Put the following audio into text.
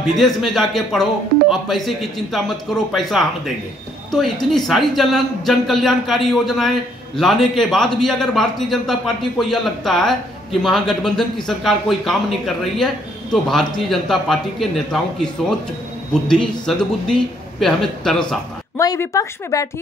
विदेश में जाके पढ़ो, आप पैसे की चिंता मत करो, पैसा हम देंगे। तो इतनी सारी जन कल्याणकारी योजनाएं लाने के बाद भी अगर भारतीय जनता पार्टी को यह लगता है कि महागठबंधन की सरकार कोई काम नहीं कर रही है, तो भारतीय जनता पार्टी के नेताओं की सोच, बुद्धि, सद्बुद्धि पे हमें तरस आता है। वहीं विपक्ष में बैठी।